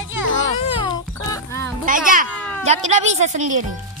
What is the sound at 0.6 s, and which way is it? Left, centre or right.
Music, centre.